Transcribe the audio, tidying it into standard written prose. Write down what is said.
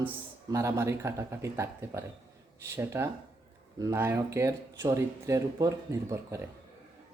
মারামারি কাটাকাটি থাকতে পারে, সেটা নায়কের চরিত্রের উপর নির্ভর করে।